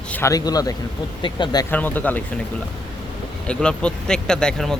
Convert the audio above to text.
শাড়িগুলো দেখেন, প্রত্যেকটা দেখার মতো কালেকশন এগুলো প্রত্যেকটা দেখার মতো।